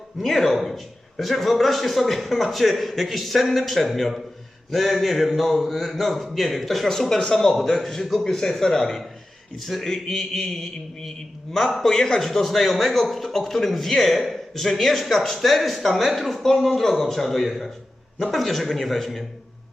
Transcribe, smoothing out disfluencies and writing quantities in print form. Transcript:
Nie robić. Znaczy, wyobraźcie sobie, macie jakiś cenny przedmiot. No, nie wiem, no nie wiem, ktoś ma super samochód, jak kupił sobie Ferrari i ma pojechać do znajomego, o którym wie, że mieszka 400 metrów polną drogą trzeba dojechać. No pewnie, że go nie weźmie.